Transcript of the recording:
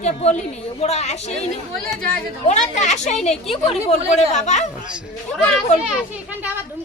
বলিনি, ওরা আসেইনি, ওরা তো আসেই নি, কি করে বলবো রে বাবা, কি করে বলবো?